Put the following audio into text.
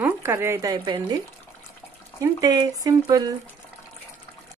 Curry అయితే అయిపోయింది. ఇంతే, సింపుల్.